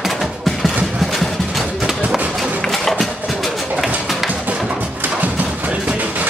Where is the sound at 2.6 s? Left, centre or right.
Centre.